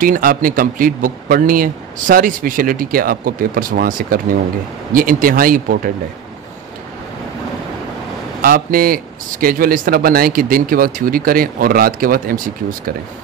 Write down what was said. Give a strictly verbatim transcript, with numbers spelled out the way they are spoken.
आपने complete book पढ़नी है, सारी स्पेशलिटी के आपको पेपर्स वहाँ से करने होंगे, ये इंतहाई इंपॉर्टेंट है। आपने स्केड्यूल इस तरह बनाएं कि दिन के वक्त थ्योरी करें और रात के वक्त एम सी क्यूज़ करें।